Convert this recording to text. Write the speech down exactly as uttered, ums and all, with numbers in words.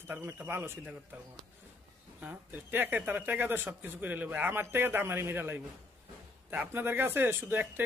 তার কোনো একটা ভালো সুবিধা করতে পারবো না। হ্যাঁ, টাকা তারা টাকা দিয়ে সবকিছু করে নেবে, আমার টাকা দিয়ে আমারই মেরা লাগবে। তা আপনাদের কাছে শুধু একটা।